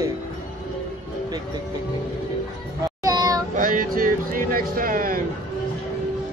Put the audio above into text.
Big, big, big, big, big, big. Bye, YouTube. See you next time.